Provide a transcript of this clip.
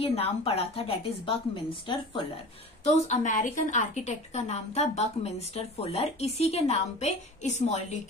ये नाम पड़ा था, that is Buckminster Fuller. तो उस अमेरिकन आर्किटेक्ट का नाम था बकमिंस्टर फुलर, इसी के नाम पे इस मॉलिक्यूल।